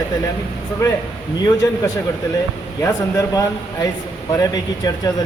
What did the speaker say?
येतले, आमी सगळे नियोजन कशें करतले ह्या संदर्भान आयज बऱ्यापैकी चर्चा जाली.